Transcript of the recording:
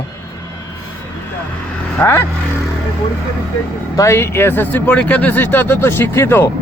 হ্যাঁ, তাই এসএসসি পরীক্ষা দিছিস, তাতে তো শিক্ষিত।